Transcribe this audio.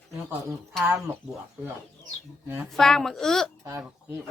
แล้วก็พาหมกบวบเพื่อนะ ฟางมักอื้อ พาหมกคือ